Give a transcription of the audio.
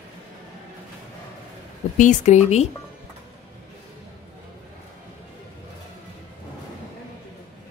Peas gravy.